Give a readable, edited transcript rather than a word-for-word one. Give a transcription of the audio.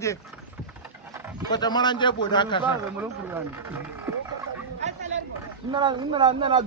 Kota maranje bo da kasa. Nana.